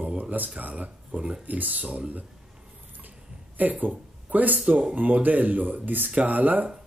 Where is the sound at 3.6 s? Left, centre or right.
Right.